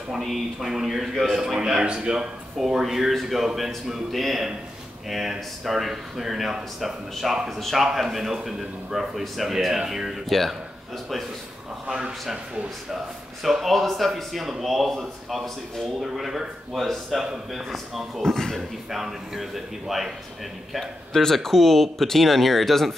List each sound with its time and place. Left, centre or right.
0.2 s a man's voice: centre
1.3 s a man's voice: centre
2.5 s a man's voice: centre
12.9 s a man's voice: centre
18.2 s a man's voice: centre
18.9 s a man's voice: centre
21.1 s a man's voice: centre